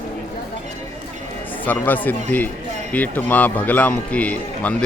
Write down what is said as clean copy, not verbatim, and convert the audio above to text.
సర్వసిద్ధి పీఠ్ మా బగలాముఖి మందిర్.